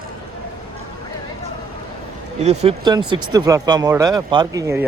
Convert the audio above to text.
இது 5th and 6th பிளாட்ஃபார்மோட parking area.